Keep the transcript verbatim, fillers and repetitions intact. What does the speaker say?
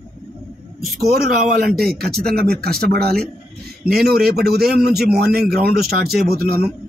Score రావాలంటే ఖచ్చితంగా మీరు కష్టపడాలి. నేను రేపటి ఉదయం నుంచి morning ground start చేయబోతున్నాను.